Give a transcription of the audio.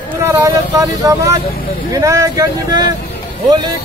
पूरा राजस्थानी समाज विनायकगंज में होली।